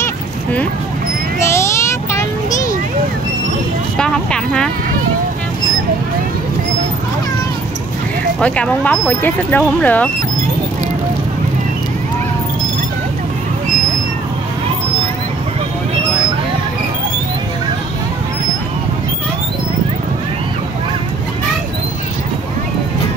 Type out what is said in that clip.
Ừ? Nè, cầm đi. Con không cầm hả? Ủa cầm bong bóng, ủa chế xích đâu không được.